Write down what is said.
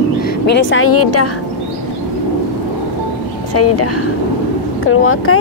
Bila saya dah keluarkan.